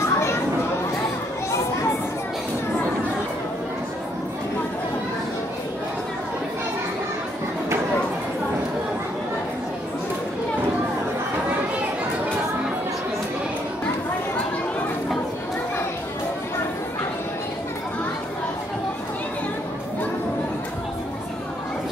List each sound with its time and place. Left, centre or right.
0.0 s children playing: left